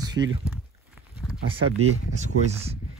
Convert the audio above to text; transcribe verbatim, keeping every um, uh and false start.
Filhos a saber as coisas.